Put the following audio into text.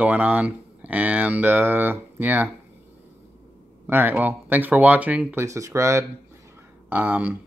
Going on, and yeah. Alright, well, thanks for watching. Please subscribe.